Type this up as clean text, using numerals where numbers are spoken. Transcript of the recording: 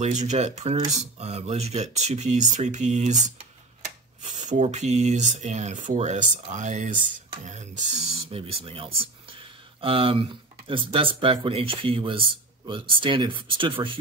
LaserJet printers, LaserJet 2Ps, 3Ps, 4Ps, and 4SIs, and maybe something else. That's back when HP stood for